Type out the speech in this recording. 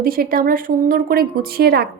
যদি সেটা আমরা সুন্দর করে গুছিয়ে রাখতে।